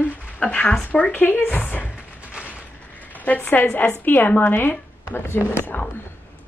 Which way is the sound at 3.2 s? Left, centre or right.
Left.